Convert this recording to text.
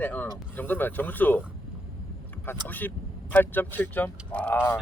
이 정도면 점수 한 98.7점. 아.